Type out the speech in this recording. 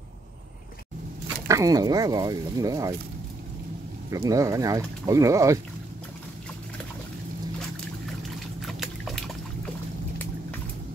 Ăn nữa rồi, lụm nữa rồi. Lụm nữa rồi cả nhà ơi, bự nữa rồi.